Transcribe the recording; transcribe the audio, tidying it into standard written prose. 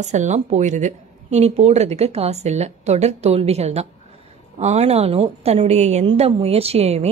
காசெல்லாம் போயிடுது. இனி போடுறதுக்கு காசு இல்லை. தொடர் தோல்விகள் தான். ஆனாலும் தன்னுடைய எந்த முயற்சியையுமே